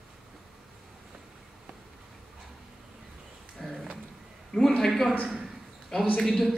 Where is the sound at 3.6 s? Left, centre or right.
Centre.